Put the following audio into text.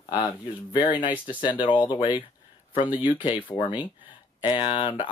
He was very nice to send it all the way from the UK for me. And